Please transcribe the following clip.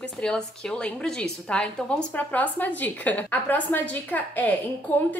Estrelas, que eu lembro disso, tá? Então vamos para a próxima dica. A próxima dica é: encontre